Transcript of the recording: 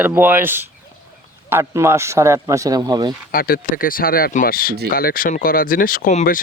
এর বয়স 8 মাস, 8.5 মাস এরকম হবে। 8 থেকে 8.5 মাস। জি। কালেকশন করা জিনিস কম বেশি।